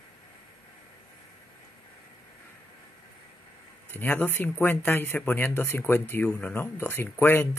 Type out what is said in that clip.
Tenía 2.50 y se ponía en 2.51, ¿no? 2.50,